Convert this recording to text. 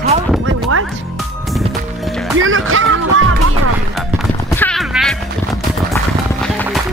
Wait, what? You're in a car lobby.